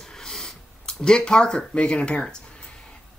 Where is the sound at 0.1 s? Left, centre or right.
Centre.